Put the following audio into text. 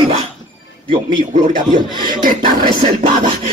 Dios mío, gloria a Dios, que está reservada.